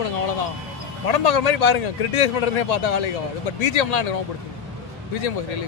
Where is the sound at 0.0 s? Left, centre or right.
Left.